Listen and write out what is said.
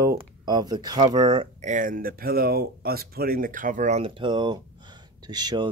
Of the cover and the pillow, us putting the cover on the pillow to show.